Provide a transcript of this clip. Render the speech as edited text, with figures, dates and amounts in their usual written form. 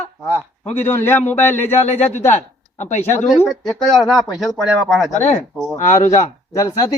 હા. હું કીધું, લે મોબાઈલ લઈ જા, લઈ જા તું તાર. આમ પૈસા જોવું? એક જ ના, પૈસા તો પડ્યા પાછા. અરે હારું, જા જલસાથી.